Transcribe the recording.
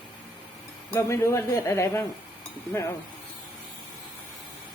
เราไม่รู้ว่าเลือดอะไรบ้าง ไม่เอา